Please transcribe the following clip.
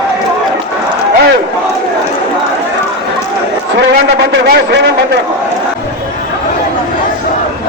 এই স্লোগানটা বন্ধ রাখো, স্লোগান বন্ধ রাখো।